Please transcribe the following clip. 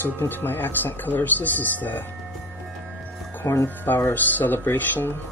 Open to my accent colors. This is the Cornflower Celebration.